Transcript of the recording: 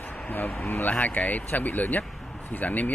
Là hai cái trang bị lớn nhất thì giá niêm yết.